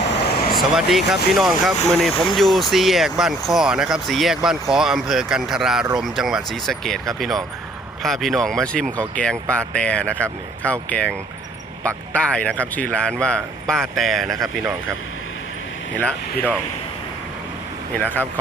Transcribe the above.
สวัสดีครับพี่น้องครับมื้อนี้ผมอยู่สี่แยกบ้านค้อนะครับสี่แยกบ้านค้ออำเภอกันทรารมจังหวัดศรีสะเกษครับพี่น้องพาพี่น้องมาชิมข้าวแกงป้าแตนะครับนี่ข้าวแกง ปักใต้นะครับ ชื่อร้านว่าป้าแต่นะครับ พี่น้องครับ นี่ละพี่น้อง นี่ละครับ.